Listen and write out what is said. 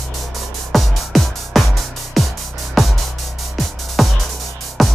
(no speech)